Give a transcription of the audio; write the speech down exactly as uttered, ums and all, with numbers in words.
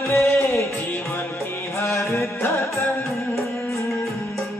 में जीवन की हर थकन।